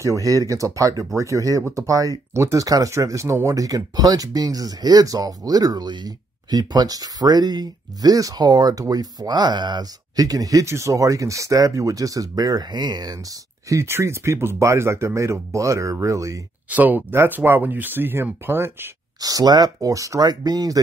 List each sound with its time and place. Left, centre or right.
0.0 s speech: right
13.7 s speech: right
16.6 s speech: right
19.1 s speech: right